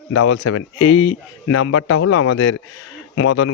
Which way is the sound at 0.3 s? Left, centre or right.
Left.